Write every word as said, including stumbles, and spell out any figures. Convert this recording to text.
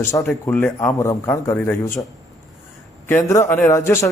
સાથે ખુલ્લે આમ રમખાણ કરી રહ્યું છે. કેન્દ્ર અને રાજ્ય.